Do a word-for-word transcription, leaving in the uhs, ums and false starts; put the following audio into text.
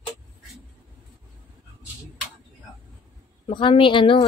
Baka may ano,